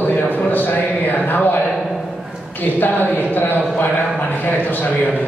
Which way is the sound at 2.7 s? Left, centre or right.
Left.